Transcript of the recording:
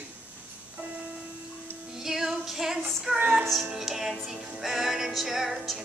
You can scratch the antique furniture to